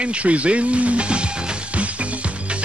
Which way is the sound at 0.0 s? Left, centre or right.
Right.